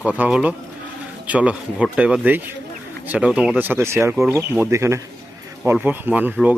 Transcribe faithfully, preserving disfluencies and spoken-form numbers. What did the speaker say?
কথা হলো। চলো ভোটটা এবার দেই, সেটাও তোমাদের সাথে শেয়ার করব। মধ্যেখানে অল্প মানুষ লোক।